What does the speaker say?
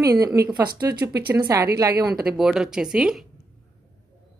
మీకు ఫస్ట్ చూపించిన శారీ లాగే ఉంటుంది బోర్డర్ వచ్చేసి.